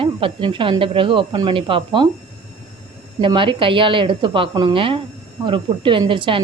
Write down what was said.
10 நிமிஷம் வந்த பிறகு ஓப்பன் பண்ணி பார்ப்போம். இந்த மாதிரி கையால் எடுத்து பார்க்கணுங்க. ஒரு புட்டு வெந்துருச்சா.